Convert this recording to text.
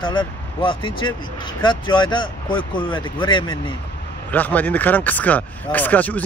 Vaqtincha ikki qat joyda qo'yib qo'yib edik, временный. Rahmat, endi qarang, qisqa. Qisqacha.